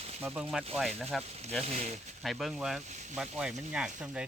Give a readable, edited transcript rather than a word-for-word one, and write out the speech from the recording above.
มาเบิ่งมัดอ้อยนะครับ เดี๋ยวสิให้เบิ่งว่ามัดอ้อยมันยากส่ำใด